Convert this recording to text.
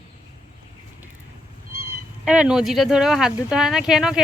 এবার নজিরে ধরেও হাত ধুতে হয় না, খেয়ে নাও।